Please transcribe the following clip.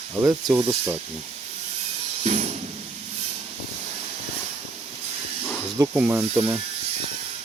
Але цього достатньо. З документами.